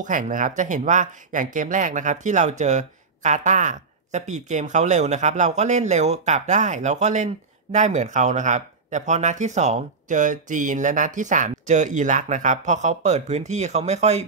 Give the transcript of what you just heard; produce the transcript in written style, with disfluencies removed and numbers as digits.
แข่งนะครับ จะเห็นว่าอย่างเกมแรกนะครับที่เราเจอกาตาร์ speed เกมเขาเร็วนะครับ เราก็เล่นเร็วกลับได้ เราก็เล่นได้เหมือนเขานะครับ แต่พอนัดที่ 2 เจอจีนและนัดที่ 3 เจออิรักนะครับ พอเขาเปิดพื้นที่เขาไม่ค่อย